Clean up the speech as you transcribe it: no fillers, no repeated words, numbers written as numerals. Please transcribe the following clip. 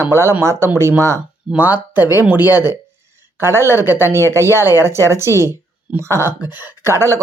நம்மளால் மாற்ற முடியுமா? மாற்றவே முடியாது. கடலில் இருக்க தண்ணியை கையால் இறச்சி இறச்சி கடலை.